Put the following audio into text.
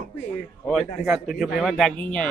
Oh, enggak, 75 dagingnya.